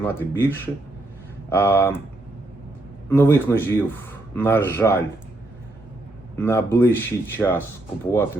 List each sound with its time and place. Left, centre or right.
0.0 s speech: centre
3.1 s speech: centre
6.4 s speech: centre